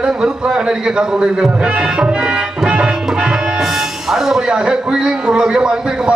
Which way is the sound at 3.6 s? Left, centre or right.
Centre.